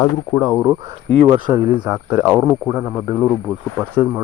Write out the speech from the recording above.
ಆದರೂ ಕೂಡ ಅವರು ಈ ವರ್ಷ ರಿಲೀಸ್ ಆಗ್ತಾರೆ. ಅವ್ರನ್ನೂ ಕೂಡ ನಮ್ಮ ಬೆಂಗಳೂರು ಬುಲ್ಸು ಪರ್ಚೇಸ್ ಮಾಡೋ.